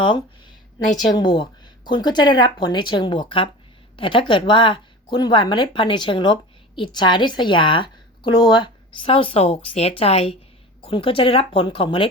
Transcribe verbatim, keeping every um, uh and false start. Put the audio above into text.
อง ในเชิงบวก คุณก็จะได้รับผลในเชิงบวกครับ แต่ถ้าเกิดว่าคุณหว่านเมล็ดพันธุ์ในเชิงลบ อิจฉาริษยา กลัว เศร้าโศก เสียใจ คุณก็จะได้รับผลของเมล็ด